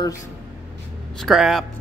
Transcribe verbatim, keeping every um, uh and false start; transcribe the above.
Scrap.